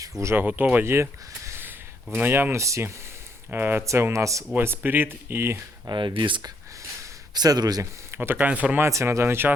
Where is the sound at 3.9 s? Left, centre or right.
Right.